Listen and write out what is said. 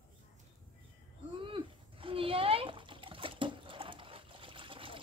Ni ai.